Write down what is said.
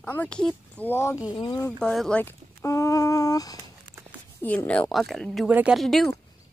I'm gonna keep vlogging, but like, you know, I gotta do what I gotta do.